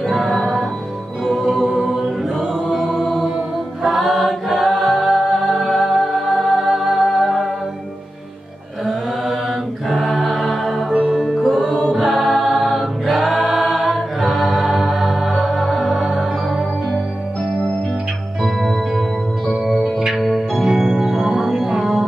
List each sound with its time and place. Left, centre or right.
0.0 s music: centre
1.5 s a capella: centre
1.8 s choir: centre
3.8 s a capella: centre
7.0 s music: centre
9.8 s chant: centre
10.9 s music: centre
11.4 s music: centre
11.9 s choir: centre
14.2 s music: centre
18.4 s music: centre